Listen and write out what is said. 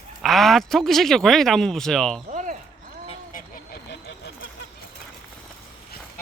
아, 토끼 새끼 고양이 다 먹었어요. 그래.